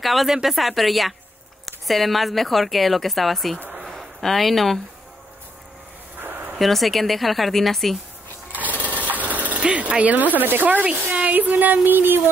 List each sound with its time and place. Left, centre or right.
0.0 s a woman's voice: centre
6.2 s a sound: right
6.5 s a woman's voice: centre
8.5 s sewing machine: right
8.8 s a sound: right
9.6 s speech: right